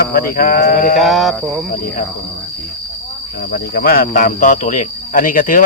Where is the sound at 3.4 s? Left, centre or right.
Left.